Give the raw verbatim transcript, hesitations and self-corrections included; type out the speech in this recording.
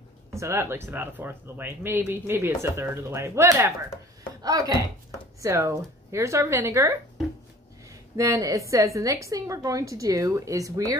So that looks about a fourth of the way. Maybe, maybe it's a third of the way. Whatever. Okay, so here's our vinegar. Then it says the next thing we're going to do is we're